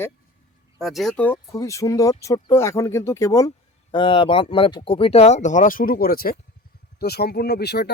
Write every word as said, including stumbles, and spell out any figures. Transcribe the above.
যেহেতু খুবই সুন্দর ছোট্ট, এখন কিন্তু কেবল মানে কপিটা ধরা শুরু করেছে। তো সম্পূর্ণ বিষয়টা।